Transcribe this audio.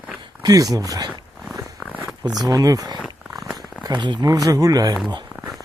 Пізно вже. Подзвонив, кажуть, ми вже гуляємо.